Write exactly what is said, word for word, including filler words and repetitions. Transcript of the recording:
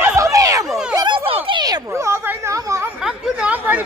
Us on camera. Get us on camera. You already know I'm, I'm, I'm you know I'm ready.